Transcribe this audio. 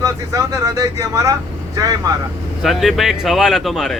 સૌને હૃદયથી અમારા જય મારા. સંદીપભાઈ, એક સવાલ હતો મારે.